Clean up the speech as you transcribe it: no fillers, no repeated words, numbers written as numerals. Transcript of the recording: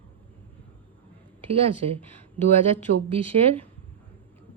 ঠিক আছে, 2024-এর।